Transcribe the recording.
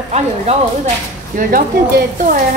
Có nhiều rau ở đây, nhiều rau cái gì tôi.